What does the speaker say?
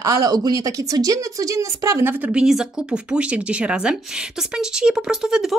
Ale ogólnie takie codzienne, codzienne sprawy, nawet robienie zakupów, pójście gdzieś razem, to spędzicie je po prostu we dwoje.